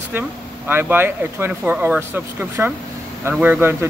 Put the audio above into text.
System. I buy a 24-hour subscription, and we're going to